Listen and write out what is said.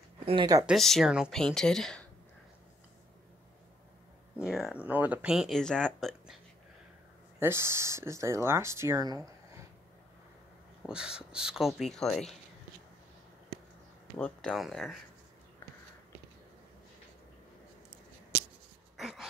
And I got this urinal painted. Yeah, I don't know where the paint is at, but this is the last urinal with Sculpey clay. Look down there.